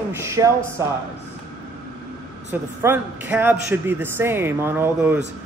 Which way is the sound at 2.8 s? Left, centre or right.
Centre.